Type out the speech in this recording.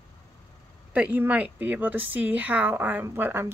But you might be able to see what I'm